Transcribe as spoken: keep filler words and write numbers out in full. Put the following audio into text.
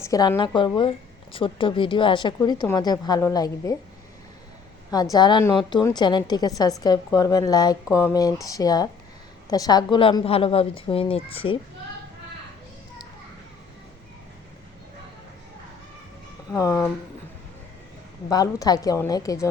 আজকে রান্না করব। ছোট্ট ভিডিও, আশা করি তোমাদের ভালো লাগবে। আর যারা নতুন চ্যানেলটিকে সাবস্ক্রাইব করবেন, like, comment, share. তা শাকগুলো আমি ভালোভাবে ধুয়ে নিচ্ছি। বালু থাকে অনেক, এই জন্য।